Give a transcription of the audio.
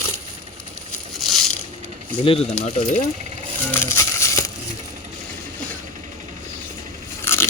Delivery అన్నట్టు అది.